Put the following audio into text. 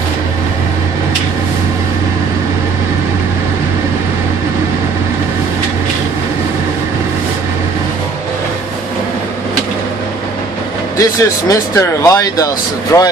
This is Mr. Vajda's dry.